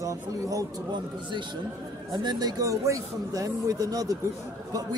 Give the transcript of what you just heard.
Example, who hold to one position, and then they go away from them with another group, but we